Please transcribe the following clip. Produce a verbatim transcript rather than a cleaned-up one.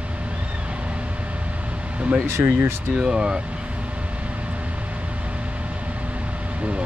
And make sure you're still all right.